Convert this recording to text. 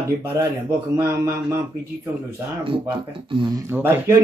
Di bara ne bo ma piti chong lu sa bu pa pe. Okay. Ba.